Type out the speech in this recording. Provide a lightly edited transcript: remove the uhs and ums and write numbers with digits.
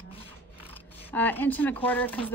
Inch and a quarter because